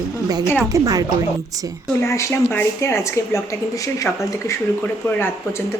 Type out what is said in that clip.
ব্যাগের থেকে বার করে নিচ্ছে। চলে আসলাম বাড়িতে। আর আজকের ব্লগটা কিন্তু সেই সকাল থেকে শুরু করে পুরো রাত পর্যন্ত।